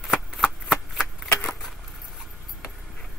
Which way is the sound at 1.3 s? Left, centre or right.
Left.